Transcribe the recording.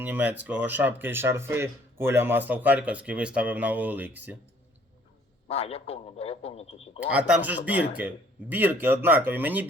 Німецького, шапки і шарфи Коля Маслов Харківський виставив на OLX. А, я помню, да, я помню цю ситуацію. А там же ж бірки. Бірки однакові. Мені.